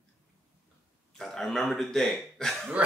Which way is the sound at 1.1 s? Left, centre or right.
Centre.